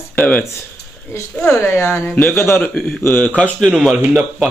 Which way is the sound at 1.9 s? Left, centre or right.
Left.